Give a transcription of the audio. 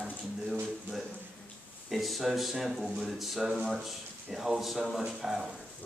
You can do it, but it's so simple, but it's so much, it holds so much power.